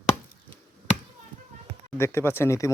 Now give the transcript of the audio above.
দেখতে পাচ্ছেন।